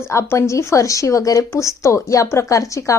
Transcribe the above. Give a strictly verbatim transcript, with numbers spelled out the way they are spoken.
आपण जी फरशी वगैरे पुसतो या प्रकारची काम.